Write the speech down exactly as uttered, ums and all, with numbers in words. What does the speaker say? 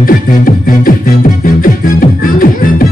(no speech)